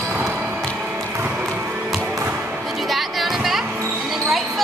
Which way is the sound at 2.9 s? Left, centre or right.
Centre.